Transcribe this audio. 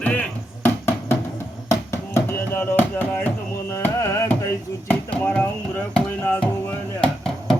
હું બે દાડો પેલા તમને કઈ સૂચી, તમારા ઉમરે કોઈ ના જોવે લ્યા.